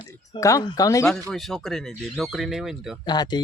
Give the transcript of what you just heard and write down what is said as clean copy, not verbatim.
કામ કામ નહીં? બાકી કોઈ છોકરી નહીં દે, નોકરી નહીં હોય ને તો. હા, તે.